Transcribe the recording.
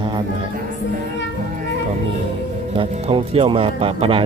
าตุนะฮะ ก็มีนักท่องเที่ยวมาปะปราย